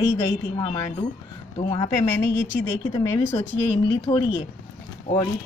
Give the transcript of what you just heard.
ही गई थी वहाँ मांडू, तो वहाँ पे मैंने ये चीज़ देखी तो मैं भी सोची ये इमली थोड़ी है और ये।